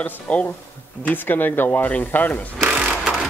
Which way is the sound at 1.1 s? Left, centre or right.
Left.